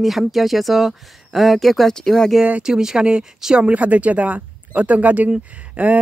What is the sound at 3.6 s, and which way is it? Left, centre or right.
Speech, right.